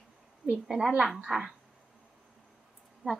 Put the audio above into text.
บิดไปด้านหลังค่ะ แล้ว